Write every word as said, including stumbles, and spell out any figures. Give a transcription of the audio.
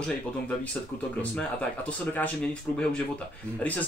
Potom ve výsledku to, kdo mm. jsme a tak. A to se dokáže měnit v průběhu života. Mm. A když se